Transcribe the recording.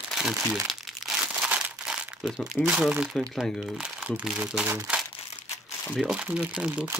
Und hier. Da ist man ungefähr, was das für ein Kleingekrüppel wird da drin. Aber hier auch schon wieder kleine Drucke.